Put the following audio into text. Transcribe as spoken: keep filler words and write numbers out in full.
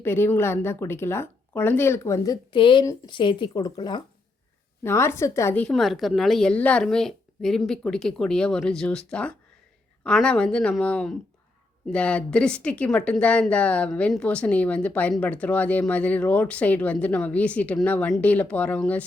பெரியவங்களாக இருந்தால் குடிக்கலாம். குழந்தைகளுக்கு வந்து தேன் சேர்த்தி கொடுக்கலாம். நார் சத்து அதிகமாக இருக்கிறதுனால எல்லாருமே விரும்பி குடிக்கக்கூடிய ஒரு ஜூஸ் தான். ஆனால் வந்து நம்ம இந்த திருஷ்டிக்கு மட்டும்தான் இந்த வெண்பூசணி வந்து பயன்படுத்துகிறோம். அதே மாதிரி ரோட் சைடு வந்து நம்ம வீசிட்டோம்னா வண்டியில் போகிறவங்க.